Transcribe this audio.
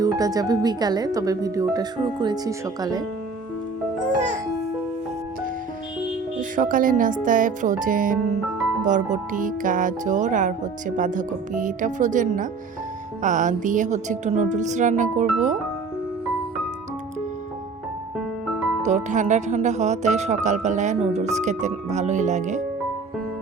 ভিডিওটা যাবে বিকালে, তবে ভিডিওটা শুরু করেছি সকালে। সকালে নাস্তায় ফ্রোজেন বরবটি, গাজর আর হচ্ছে বাঁধাকপি, এটা ফ্রোজেন না, দিয়ে হচ্ছে একটু নুডলস রান্না করব। তো ঠান্ডা ঠান্ডা হওয়াতে সকালবেলায় নুডলস খেতে ভালোই লাগে।